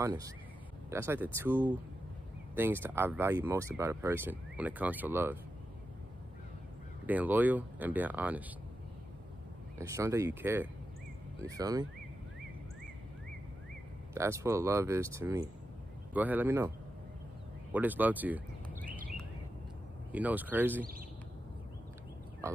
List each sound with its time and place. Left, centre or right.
0.0 s speech: centre
7.1 s speech: centre
9.8 s speech: centre
14.1 s speech: centre
17.7 s speech: centre
20.1 s speech: centre